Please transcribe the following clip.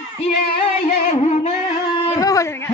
Ya, ya, Umar.